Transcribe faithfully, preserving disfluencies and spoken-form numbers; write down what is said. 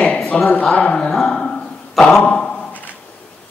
சொன்னது காரணம் என்னன்னா தவம்.